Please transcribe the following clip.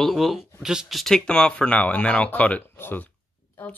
We'll just take them out for now, and then I'll cut it. So.